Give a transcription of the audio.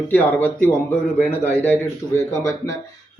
169 രൂപയാണ്. ധൈര്യമായിട്ട് എടുത്ത് ഉപയോഗിക്കാൻ പറ്റുന്ന.